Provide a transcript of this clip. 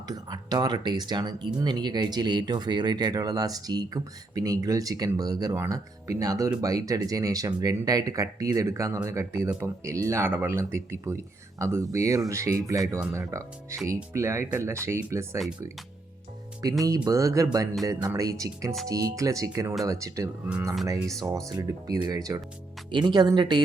അത് അട്ടാറ് ടേസ്റ്റാണ്. ഇന്ന് എനിക്ക് കഴിച്ചതിൽ ഏറ്റവും ഫേവറേറ്റ് ആയിട്ടുള്ളത് ആ സ്റ്റീക്കും പിന്നെ ഈ ഗ്രിൽ ചിക്കൻ ബർഗറുമാണ്. പിന്നെ അതൊരു ബൈറ്റ് അടിച്ചതിന് ശേഷം രണ്ടായിട്ട് കട്ട് ചെയ്തെടുക്കാന്ന് പറഞ്ഞ് കട്ട് ചെയ്തപ്പം എല്ലാ അടപടലും തെറ്റിപ്പോയി. അത് വേറൊരു ഷേപ്പിലായിട്ട് വന്നു കേട്ടോ. ഷേപ്പിലായിട്ടല്ല, ഷേപ്പ്ലെസ് ആയിപ്പോയി. പിന്നെ ഈ ബർഗർ ബന്നിൽ നമ്മുടെ ഈ ചിക്കൻ സ്റ്റീക്കിലെ ചിക്കനൂടെ വെച്ചിട്ട് നമ്മുടെ ഈ സോസിൽ ഡിപ്പ് ചെയ്ത് കഴിച്ചോട്ടെ. എനിക്കതിന്റെ.